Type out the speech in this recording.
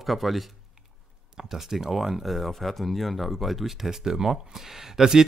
Gehabt, weil ich das Ding auch auf Herz und Nieren da überall durchteste immer. Da seht